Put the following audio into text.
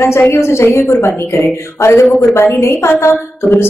चाहिए, उसे चाहिए कुर्बानी करे, और अगर वो कुर्बानी नहीं पाता तो फिर।